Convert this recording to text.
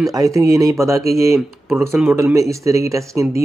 I think ये नहीं पता कि ये प्रोडक्शन मॉडल में इस तरह की टच स्क्रीन दी।